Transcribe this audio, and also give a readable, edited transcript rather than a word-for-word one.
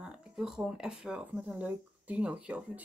Ik wil gewoon even, of met een leuk dinootje of iets.